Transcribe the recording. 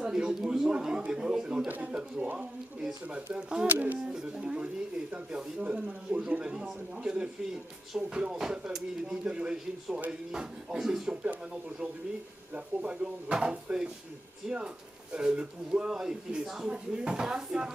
Et opposants. Il y a eu des morts, c'est dans le quartier de Tajoura. Et ce matin, tout l'est de Tripoli est interdite aux journalistes. Kadhafi, son clan, sa famille, les dignitaires du régime sont réunis en session permanente aujourd'hui. La propagande veut montrer qu'il tient le pouvoir et qu'il est soutenu.